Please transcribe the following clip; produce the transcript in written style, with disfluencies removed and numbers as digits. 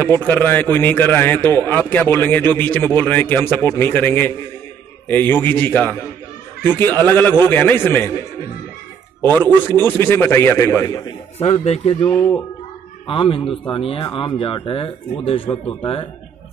Support कर रहा है, कोई नहीं कर रहा है, तो आप क्या बोलेंगे जो बीच में बोल रहे हैं कि हम सपोर्ट नहीं करेंगे योगी जी का, क्योंकि अलग अलग हो गया ना इसमें, और उस विषय में बताइए आप एक बार। सर देखिए, जो आम हिंदुस्तानी है, आम जाट है, वो देशभक्त होता है।